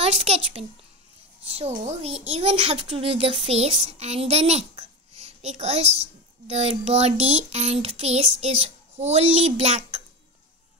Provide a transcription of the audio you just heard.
Our sketch pen. So we even have to do the face and the neck because the body and face is wholly black.